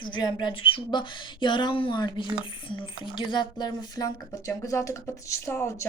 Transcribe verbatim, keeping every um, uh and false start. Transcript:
Süreceğim birazcık. Şurada yaram var biliyorsunuz. Göz altlarımı falan kapatacağım. Gözaltı kapatıcısı alacağım.